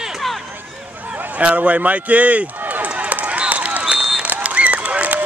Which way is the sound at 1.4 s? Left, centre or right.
Right.